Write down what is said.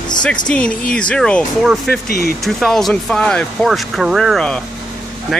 16E0 450 2005 Porsche Carrera.